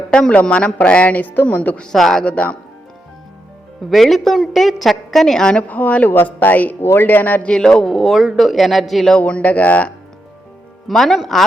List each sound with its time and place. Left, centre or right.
0.1 s speech: centre; by 1.8 s left
1.8 s speech: centre
2.2 s speech: left
3.8 s a woman's voice: centre
5.6 s speech: left
6.8 s speech: left
7.5 s a woman's voice: centre
9.2 s speech: left
10.8 s a woman's voice: centre